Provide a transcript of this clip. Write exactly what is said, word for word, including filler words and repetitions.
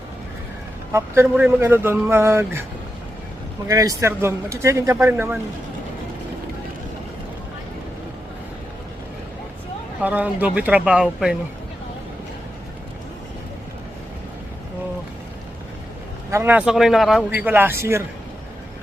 After mo rin mag ano doon, mag mag-register doon, mag-check-in ka pa rin naman. Parang doble trabaho pa eh, no? So, naranasan ko na yung nakaraang uwi ko last year.